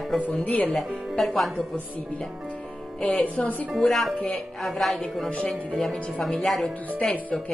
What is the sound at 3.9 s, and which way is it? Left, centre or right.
Speech, centre.